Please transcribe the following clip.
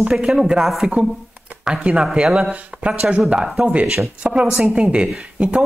Um pequeno gráfico aqui na tela para te ajudar. Então veja, só para você entender. Então